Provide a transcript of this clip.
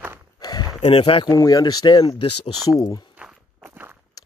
And in fact, when we understand this usul,